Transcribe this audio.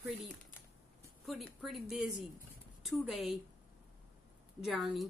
Pretty busy 2-day journey.